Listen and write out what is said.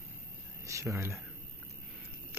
Şöyle.